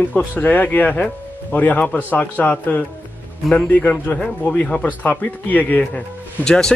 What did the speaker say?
को सजाया गया है और यहाँ पर साक्षात नंदीगण जो है वो भी यहाँ पर स्थापित किए गए हैं। जैसे